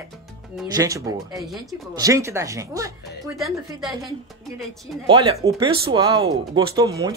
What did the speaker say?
Menina, Gente boa. É gente boa. Gente da gente. Cuidando do filho da gente direitinho, né? Olha, o pessoal gostou muito.